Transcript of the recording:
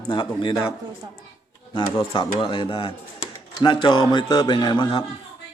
นะครับ ตรงนี้นะครับ โทรศัพท์ หน้าโทรศัพท์หรือว่าอะไรก็ได้ หน้าจอมอนิเตอร์เป็นไงบ้างครับ